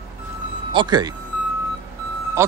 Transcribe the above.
Okej.